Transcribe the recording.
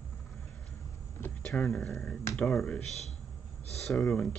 Turner, Darvish, Soto, and